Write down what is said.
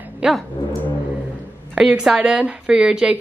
Yeah. Are you excited for your J.